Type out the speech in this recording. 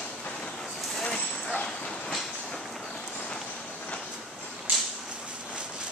Good girl.